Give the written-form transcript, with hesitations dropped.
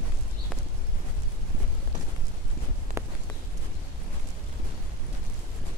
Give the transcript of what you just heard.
(no speech)